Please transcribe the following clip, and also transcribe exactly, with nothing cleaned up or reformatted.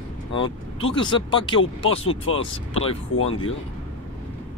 А, тук все пак е опасно това да се прави в Холандия.